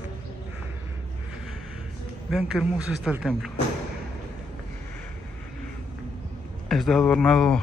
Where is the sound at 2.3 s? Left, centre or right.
Centre.